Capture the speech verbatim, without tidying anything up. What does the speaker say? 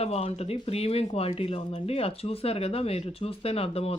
బాగుంటుంది. ప్రీమియం క్వాలిటీలో ఉందండి. అది చూసారు కదా మీరు, చూస్తేనే అర్థమవుతుంది.